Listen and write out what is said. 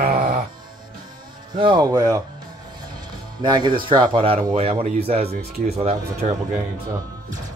Oh well. Now I get this tripod out of the way. I want to use that as an excuse. Well, that was a terrible game, so.